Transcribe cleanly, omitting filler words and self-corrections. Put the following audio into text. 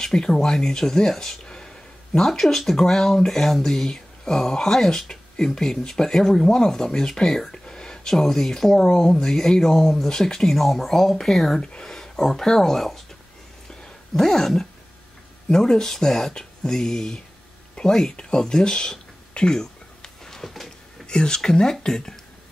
Speaker windings of this. Not just the ground and the highest impedance, but every one of them is paired. So the 4 ohm, the 8 ohm, the 16 ohm are all paired or paralleled. Then notice that the plate of this tube is connected.